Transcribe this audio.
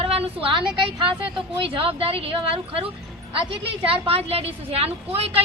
કરવાનું શું? આને કઈ થશે તો કોઈ જવાબદારી લેવા વાળું ખરું? આ કેટલી 4-5 લેડીઝ છે, આનું કોઈ કઈ.